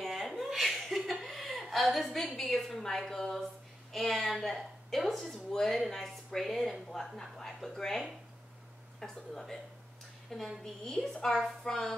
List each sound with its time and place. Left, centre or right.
0.0 s laughter: centre
3.9 s a woman's voice: centre
9.0 s a woman's voice: centre
10.6 s a woman's voice: centre